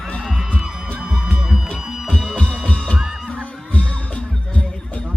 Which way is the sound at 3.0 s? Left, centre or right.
Centre.